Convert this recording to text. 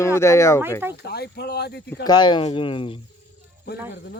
उद्या यावं काय? माहित आहे का? आई फळ आधी तिकडं काय? पलीकडचं ना.